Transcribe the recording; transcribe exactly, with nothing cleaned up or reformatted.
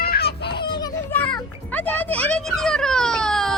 Hadi hadi eve gidiyoruz.